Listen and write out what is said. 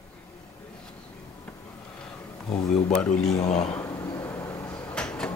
Vamos ver o barulhinho lá.